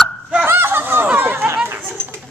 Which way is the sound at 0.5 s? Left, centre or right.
Right.